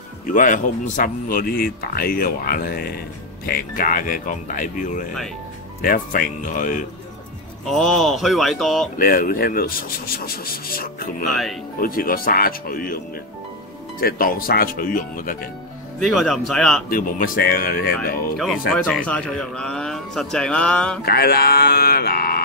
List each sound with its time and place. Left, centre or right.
0.3 s speech: left
7.6 s a man's voice: centre
8.9 s speech: left
16.0 s a man's voice: centre
16.9 s speech: left
18.9 s a man's voice: centre
21.0 s speech: left